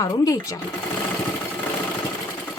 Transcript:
मारून घ्यायची आहे.